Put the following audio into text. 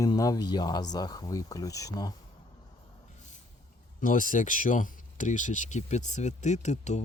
На в'язах виключно. Ну, ось якщо трішечки підсвітити, то